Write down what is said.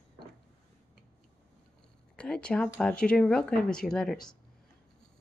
Good job, Bubs. You're doing real good with your letters.